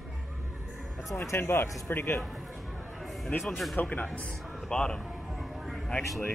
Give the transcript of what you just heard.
That's only 10 bucks. It's pretty good. And these ones are coconuts at the bottom. Actually.